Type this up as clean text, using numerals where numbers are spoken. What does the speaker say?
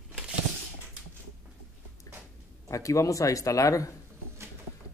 Aquí vamos a instalar.